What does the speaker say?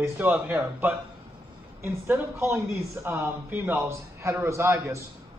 They still have hair, but instead of calling these females heterozygous,